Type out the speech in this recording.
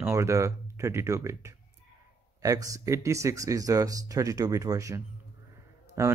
Over the 32-bit. x86 is the 32-bit version. Now.